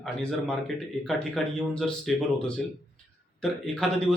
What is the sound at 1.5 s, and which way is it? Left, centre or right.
Speech, centre.